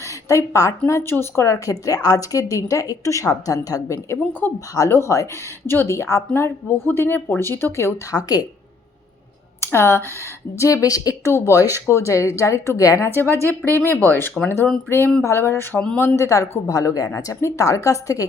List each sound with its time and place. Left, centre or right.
0.3 s a woman's voice: left
8.1 s a woman's voice: left
9.6 s speech: left
10.6 s a woman's voice: left
13.1 s a woman's voice: left